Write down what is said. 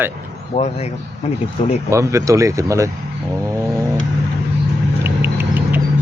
บ่ใช่ครับ มันนี่เป็นตัวเลข ว่ามันเป็นตัวเลขขึ้นมาเลย โอ้